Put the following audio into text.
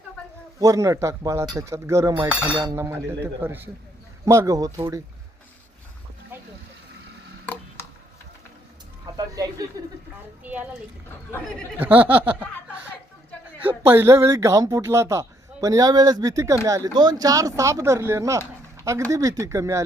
वरण टाक बाळा त्याच्यात, गरम आहे खाली. अण्णा म्हणले ते फरशी माग हो थोडी. पहिल्या वेळी घाम फुटला होता, पण या वेळेस भीती कमी आली. दोन चार साप धरले ना, अगदी भीती कमी आली.